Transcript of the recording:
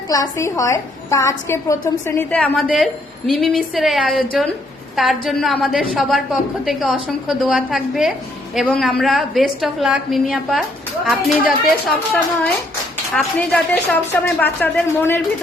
ক্লাসই হয়। তা আজকে প্রথম শ্রেণীতে আমাদের মিমি মিসের এই আয়োজন, তার জন্য আমাদের সবার পক্ষ থেকে অসংখ্য দোয়া থাকবে এবং আমরা best of luck মিমি আপা, আপনি যাতে সবসময় বাচ্চাদের মনের ভিতর।